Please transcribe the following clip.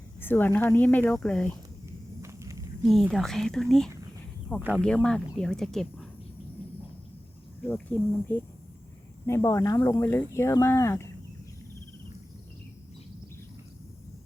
สวนคราวนี้ไม่รกเลย นี่ดอกแคต้นนี้ ออกดอกเยอะมาก เดี๋ยวจะเก็บ ลวกจิ้มน้ำพริก ในบ่อน้ำลงไปลึกเยอะมาก